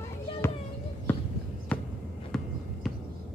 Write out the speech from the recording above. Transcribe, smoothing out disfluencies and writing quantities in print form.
Ang galing!